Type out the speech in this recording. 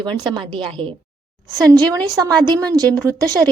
समाधी आहे. संजीवनी समाधी म्हणजे मृत शरीर.